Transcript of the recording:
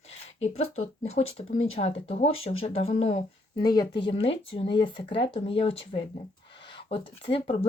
І просто не хочете помічати того, що вже давно не є таємницею, не є секретом і є очевидним. От це проблема.